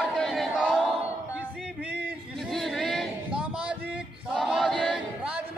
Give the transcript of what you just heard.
के नेताओं किसी भी सामाजिक राजनीतिक।